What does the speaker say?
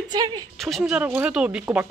초심자라고 해도 믿고.